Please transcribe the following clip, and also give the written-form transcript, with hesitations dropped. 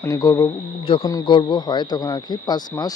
মানে গর্ভ যখন গর্ভ হয় তখন আর কি 5 মাস।